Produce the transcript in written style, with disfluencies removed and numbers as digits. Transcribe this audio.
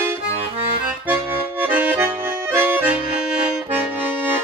(no speech)